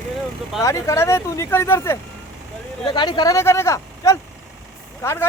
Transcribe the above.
गाड़ी खड़ा नहीं, तू निकल इधर से. इधर गाड़ी खड़ा नहीं करने का. चल, काढ गाडी.